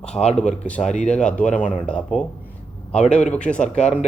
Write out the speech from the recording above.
Hard work, ശാരീരിക അധ്വാനമാണ് വേണ്ടത്. അപ്പോൾ അവിടെ ഒരുപക്ഷെ സർക്കാരിന്റെ.